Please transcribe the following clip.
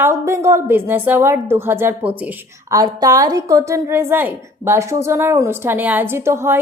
South Bengal business award 2025। আর তারই cotton Rezaei বা সূচনার অনুষ্ঠানে আয়োজিত হয়।